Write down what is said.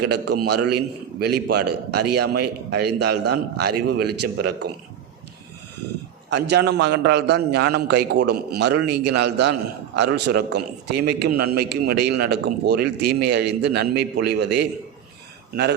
கிடக்கும் மருளின் வெளிப்பாடு. அறியாமை அழிந்தால்தான் அறிவு வெளிச்சம் பிறக்கும். அஞ்ஞானம் அகன்றால்தான் ஞானம் கைகூடும். மருள் நீங்கினால்தான் அருள் சுரக்கும். தீமைக்கும் நன்மைக்கும் இடையில் நடக்கும் போரில் தீமை அழிந்து நன்மை பொலிவதே நரக.